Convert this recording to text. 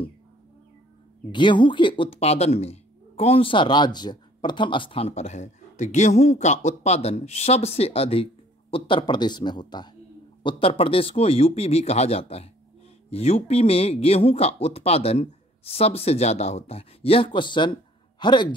गेहूं के उत्पादन में कौन सा राज्य प्रथम स्थान पर है? तो गेहूं का उत्पादन सबसे अधिक उत्तर प्रदेश में होता है। उत्तर प्रदेश को यूपी भी कहा जाता है। यूपी में गेहूं का उत्पादन सबसे ज़्यादा होता है। यह क्वेश्चन हर